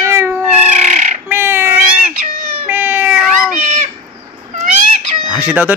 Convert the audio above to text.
হাসি দাও তো।